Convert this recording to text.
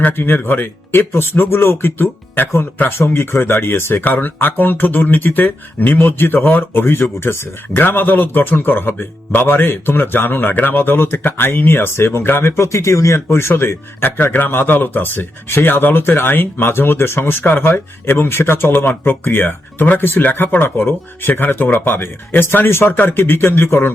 টিনের ঘরে? এ প্রশ্নগুলোও কিন্তু এখন প্রাসঙ্গিক হয়ে দাঁড়িয়েছে, কারণ আকণ্ঠ দুর্নীতিতে নিমজ্জিত হওয়ার অভিযোগ উঠেছে। গ্রাম আদালত গঠন করা হবে। বাবারে, তোমরা জানো না, গ্রাম আদালত একটা আইনই আছে এবং গ্রামে প্রতিটি ইউনিয়ন পরিষদে একটা গ্রাম আদালত আছে। সেই আদালতের আইন মাঝে মধ্যে সংস্কার হয় এবং সেটা চলমান প্রক্রিয়া। তোমরা কিছু লেখাপড়া করো, সেখানে তোমরা পাবে। স্থানীয় সরকারকে বিকেন্দ্রীকরণ।